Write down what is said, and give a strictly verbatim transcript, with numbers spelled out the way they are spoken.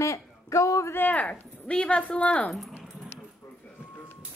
Go over there. Leave us alone.